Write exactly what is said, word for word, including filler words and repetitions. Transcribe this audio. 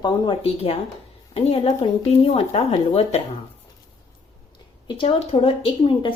पाऊण वाटी घ्या आणि याला कंटिन्यू आता हलवत राहा. याच्यावर थोडं एक मिनटं.